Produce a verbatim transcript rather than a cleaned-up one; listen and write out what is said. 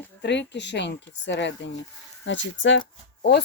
Три кишеньки всередині. Значить, це.